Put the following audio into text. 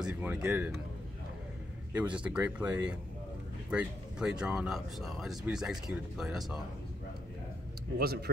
Was even going to get it, and it was just a great play drawn up. So we just executed the play. That's all. It wasn't pretty.